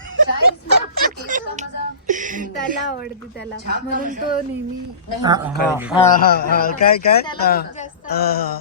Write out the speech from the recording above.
त्याला आवडते त्याला, म्हणून तो नेहमी. हा, काय काय? हा. जास्त. हा.